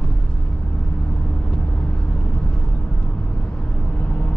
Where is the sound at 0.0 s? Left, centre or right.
Left.